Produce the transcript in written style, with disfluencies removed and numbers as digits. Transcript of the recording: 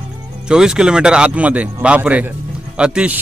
24 kilometre आतमध्ये. बापरे, अतिशय.